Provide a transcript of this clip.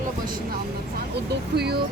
Başını anlatan, o dokuyu.